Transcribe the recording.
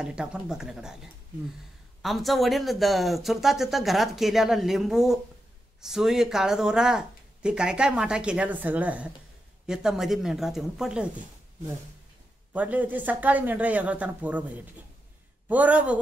खाली टाकून बकऱ्याकडे आले. आमचं वडील चुलता तिथं घरात केलेला लिंबू, सुई, काळदोरा, ते काय काय माठा केलेलं सगळं इथं मध्ये मेंढरात येऊन पडले होते. पडले होते. सकाळी मेंढरा येगळताना पोरं बघितली. पोरं बघून.